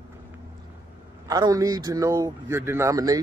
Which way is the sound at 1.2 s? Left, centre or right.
Centre.